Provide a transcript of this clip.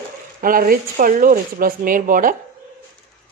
நல்லா ரிச் பல்லு, rich blouse, மேல் பார்டர்.